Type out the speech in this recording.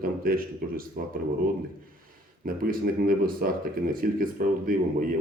Тамтешніх торжества первородних, написаних на небесах, так і настільки справедливо моє.